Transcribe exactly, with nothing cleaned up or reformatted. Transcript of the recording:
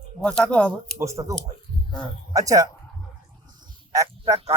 বস্তা তো হবে। বস্তাতেও হয়। হ্যাঁ। আচ্ছা, একটা।